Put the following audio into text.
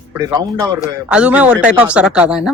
இப்படி ரவுண்டா ஒரு அதுவுமே ஒரு டைப் ஆஃப் சொரக்கா தான். என்ன?